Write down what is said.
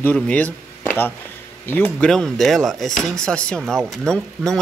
Duro mesmo, tá? E o grão dela é sensacional. Não